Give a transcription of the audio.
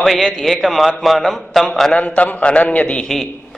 Bhavayet ekam atmanam tam anantam ananyadihi.